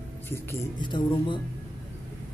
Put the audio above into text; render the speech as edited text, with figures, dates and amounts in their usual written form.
Si es que esta broma.